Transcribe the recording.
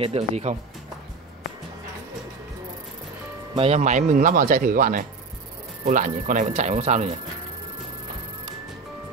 Hiện tượng gì không? Đây nhá, máy mình lắp vào chạy thử các bạn này. Ô lạ nhỉ, con này vẫn chạy không sao này nhỉ.